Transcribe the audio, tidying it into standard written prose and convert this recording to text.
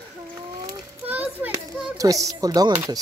Pull, twist, pull, twist. Twist, pull down and twist.